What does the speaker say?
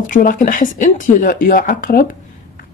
ولكن أحس أنت يا عقرب.